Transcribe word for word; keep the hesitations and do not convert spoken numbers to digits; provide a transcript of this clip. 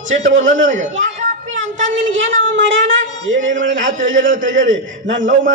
ಸಿಟ್ಟು ಬರ್ಲ ನನಗೆ. ಯಾಕಪ್ಪಿ ಅಂತ ನಿನಗೇನವ ಮಾಡ್ಯಾನ? ಏನೇನ್ ಮಾಡಿ ನಾ ತಿರುಗಾಡಿ ತಿರುಗಾಡಿ ನಾನು ಲವ್.